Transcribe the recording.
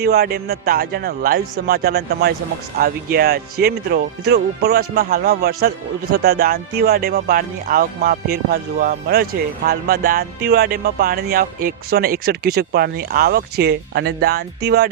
દાંતીવાડા ડેમના તાજા અને લાઈવ સમાચાર લઈને તમારી સમક્ષ આવી ગયા છે મિત્રો. ઉપરવાસમાં હાલમાં વરસાદ ઓછો થતા દાંતીવાડા ડેમમાં પાણીની આવકમાં ફેરફાર જોવા મળે છે. હાલમાં દાંતીવાડા ડેમમાં પાણીની આવક 161 ક્યુસેક પાણીની આવક છે અને દાંતીવાડા.